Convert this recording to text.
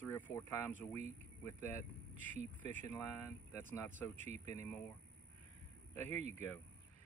3 or 4 times a week with that cheap fishing line that's not so cheap anymore. Here you go.